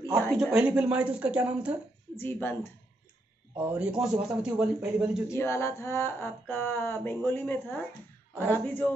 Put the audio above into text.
आपकी जो पहली फिल्म आई थी उसका क्या नाम था? जी बंद। और ये कौन सी भाषा में थी वो वाली, पहली वाली जो थी? ये वाला था आपका बंगाली में था, और अभी जो।